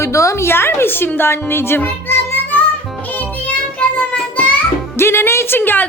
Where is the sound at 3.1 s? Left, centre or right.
Left.